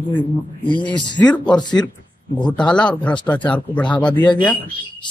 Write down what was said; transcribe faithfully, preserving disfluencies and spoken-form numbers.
ये सिर्फ और सिर्फ घोटाला और भ्रष्टाचार को बढ़ावा दिया गया।